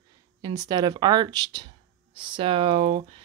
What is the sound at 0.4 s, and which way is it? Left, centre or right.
Speech, centre.